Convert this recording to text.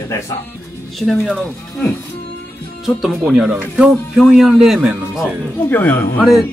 大さん。ちなみにちょっと向こうにある平壌冷麺の店。平壌。あれ。